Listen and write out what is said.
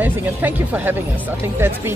Amazing, and thank you for having us. I think that's been